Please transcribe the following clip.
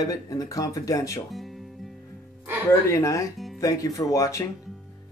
And the confidential. Birdie and I thank you for watching.